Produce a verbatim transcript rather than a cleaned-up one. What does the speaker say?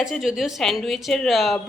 আছে, যদিও স্যান্ডউইচের।